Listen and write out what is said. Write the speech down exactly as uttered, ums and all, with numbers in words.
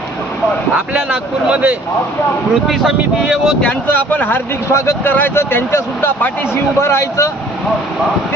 आपल्या नागपूरमध्ये कृती समिती येवो, त्यांचं आपण हार्दिक स्वागत करायचं, त्यांच्यासुद्धा पाठीशी उभं राहायचं.